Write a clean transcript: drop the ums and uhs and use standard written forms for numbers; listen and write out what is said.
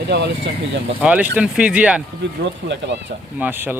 এটা Holstein Friesian বাচ্চা। Holstein Friesian, খুবই গ্রোথফুল একটা বাচ্চা। মাশাআল্লাহ।